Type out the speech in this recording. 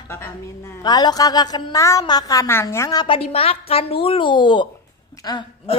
Papa Mina. Kalau kagak kenal makanannya ngapa dimakan dulu? Ah.